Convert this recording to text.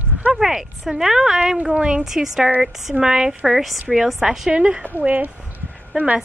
All right, so now I'm going to start my first real session with the